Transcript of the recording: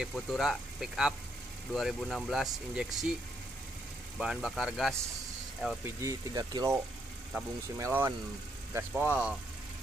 Futura pick up 2016 injeksi bahan bakar gas LPG 3 kilo, tabung simelon, gaspol.